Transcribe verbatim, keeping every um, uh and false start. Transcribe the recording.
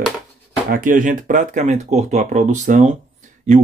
Aqui a gente praticamente cortou a produção e o